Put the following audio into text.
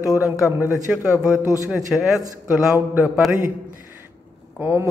Tôi đang cầm đây là chiếc Vertu Signature S Cloud de Paris. Có một.